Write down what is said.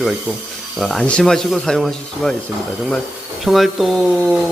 있고 안심하시고 사용하실 수가 있습니다. 정말 평활도.